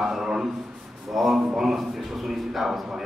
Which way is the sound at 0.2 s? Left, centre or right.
Centre.